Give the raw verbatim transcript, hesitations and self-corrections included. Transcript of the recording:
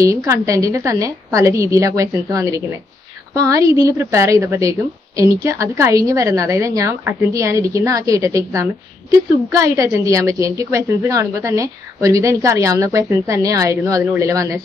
Same കണ്ടന്റിന്റെ തന്നെ പല രീതിയിലാണ് ക്വസ്റ്റ്യൻസ് വന്നിരിക്കുന്നത്. അപ്പോൾ ആ രീതിയിൽ പ്രിപ്പയർ ചെയ്തപ്പോഴത്തേക്കും എനിക്ക് അത് കഴിഞ്ഞ് വരുന്ന, അതായത് ഞാൻ അറ്റൻഡ് ചെയ്യാനിരിക്കുന്ന ആ കെടെറ്റ് എക്സാം എനിക്ക് സുഖമായിട്ട് അറ്റൻഡ് ചെയ്യാൻ പറ്റി. എനിക്ക് ക്വസ്റ്റ്യൻസ് കാണുമ്പോൾ തന്നെ ഒരുവിധം എനിക്ക് അറിയാവുന്ന ക്വസ്റ്റ്യൻസ് തന്നെ ആയിരുന്നു അതിനുള്ളിൽ വന്നത്.